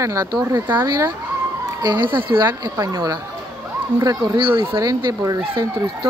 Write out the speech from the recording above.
En la Torre Tavira, en esa ciudad española. Un recorrido diferente por el centro histórico.